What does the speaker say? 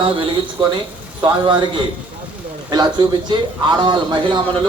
వెలిగించుకొని స్వామివారికి ఇలా చూపించి ఆడవాళ్ళు మహిళామణులు.